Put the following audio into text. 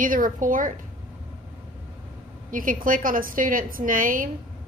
View the report. You can click on a student's name.